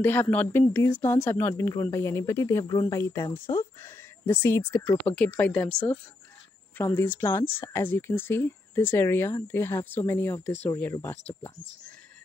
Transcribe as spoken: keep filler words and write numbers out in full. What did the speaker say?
They have not been, these plants have not been grown by anybody. They have grown by themselves. The seeds, they propagate by themselves from these plants. As you can see, this area, they have so many of the Shorea robusta plants.